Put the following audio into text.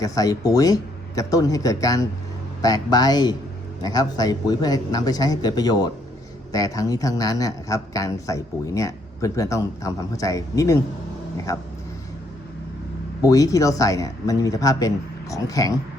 จะใส่ปุ๋ยกระตุ้นให้เกิดการแตกใบ นะครับ ใส่ปุ๋ยเพื่อนำไปใช้ให้เกิดประโยชน์ แต่ทั้งนี้ทั้งนั้นนะครับการใส่ปุ๋ยเนี่ยเพื่อนๆต้องทำความเข้าใจนิดนึงนะครับ ปุ๋ยที่เราใส่เนี่ยมันมีสภาพเป็นของแข็ง